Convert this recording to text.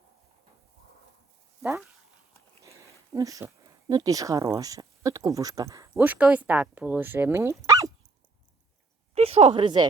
Да? Ну що, ну ти ж хороша. От вушка. Вушка ось так положи мені. Ай! Ти що гризеш?